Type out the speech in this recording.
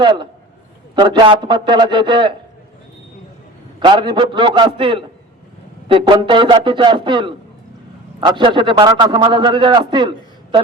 तर ज्या आत्महत्येला जे जे कारणीभूत लोक असतील, ते कोणत्याही जातीचे असतील, अक्षरशः ते मराठा समाजात जरी असतील.